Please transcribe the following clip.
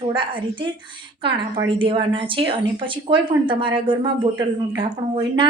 થોડા આ રીતે કાણા પાડી દેવાના છે. અને પછી કોઈ પણ તમારા ઘરમાં બોટલનું ઢાંકણું હોય, ના.